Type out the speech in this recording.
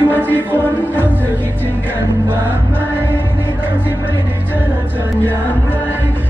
วันที่ฝนพรำเธอคิดถึงกันบ้างไหมในตอนที่ไม่ได้เจอเธออย่างไร